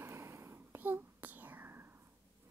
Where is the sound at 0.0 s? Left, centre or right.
Right.